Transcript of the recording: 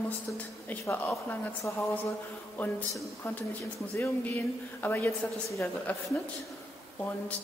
Musstet. Ich war auch lange zu Hause und konnte nicht ins Museum gehen, aber jetzt hat es wieder geöffnet und